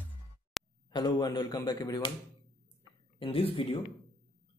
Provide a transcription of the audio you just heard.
Hello and welcome back everyone. In this video,